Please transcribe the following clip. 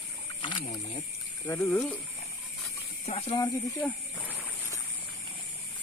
Ah, monyet. Kita dulu. Cuma asal gitu sih.